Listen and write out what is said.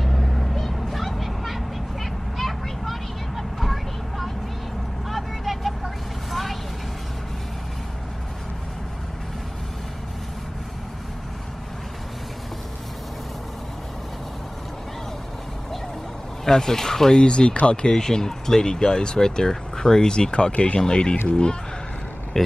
He doesn't have to check everybody in the party's ID other than the person buying it. That's a crazy Caucasian lady, guys, right there. Crazy Caucasian lady who is